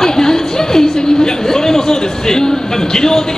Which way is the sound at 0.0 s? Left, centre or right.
Centre.